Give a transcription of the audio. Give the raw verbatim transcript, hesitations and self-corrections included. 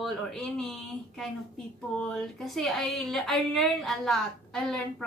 Or any kind of people. Kasi I, I learn a lot. I learn from